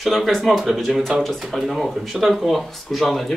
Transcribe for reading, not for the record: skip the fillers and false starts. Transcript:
Siodełko jest mokre, będziemy cały czas jechali na mokrym. Siodełko skórzane, nie